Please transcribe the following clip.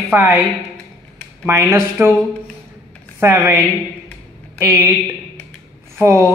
5 -2 7 8 4.